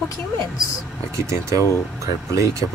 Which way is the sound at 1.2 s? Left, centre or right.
Right.